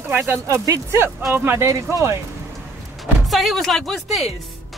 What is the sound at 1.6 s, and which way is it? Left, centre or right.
Speech, right.